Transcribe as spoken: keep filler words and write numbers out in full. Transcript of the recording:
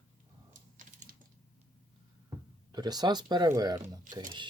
Турісас перевернутий.